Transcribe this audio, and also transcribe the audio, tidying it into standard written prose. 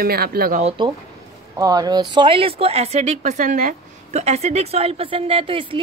में आप लगाओ तो। और सॉइल इसको एसिडिक पसंद है, तो एसिडिक सॉइल पसंद है तो इसलिए।